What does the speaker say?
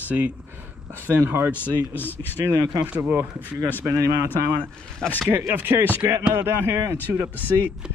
Seat, a thin, hard seat. It's extremely uncomfortable if you're going to spend any amount of time on it. I've carried scrap metal down here and chewed up the seat.